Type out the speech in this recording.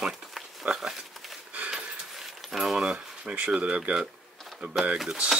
But I want to make sure that I've got a bag that's